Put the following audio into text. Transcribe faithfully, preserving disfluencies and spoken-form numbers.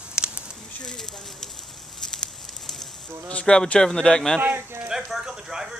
You sure get your bun ready. Just grab a chair from the deck, man. Can I park on the driver's?